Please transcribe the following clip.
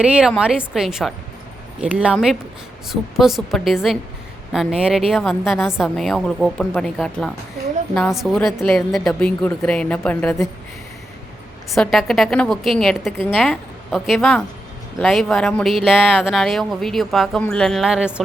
தெரிகிற மாதிரி ஸ்க்ரீன்ஷாட். எல்லாமே super super design. நான் நேரடியாக வந்தேன்னா செம்மையாக உங்களுக்கு ஓப்பன் பண்ணி காட்டலாம். நான் சூரத்தில் இருந்து டப்பிங் கொடுக்குறேன், என்ன பண்ணுறது? ஸோ டக்கு டக்குன்னு புக்கிங் எடுத்துக்குங்க, ஓகேவா? லைவ் வர முடியல, அதனாலேயே உங்கள் வீடியோ பார்க்க முடியலன்னா.